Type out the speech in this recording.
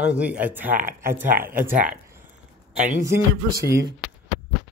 Attack, attack, attack. Anything you perceive.